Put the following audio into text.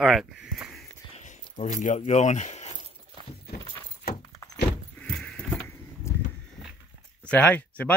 All right, we're gonna get going. Say hi. Say bye.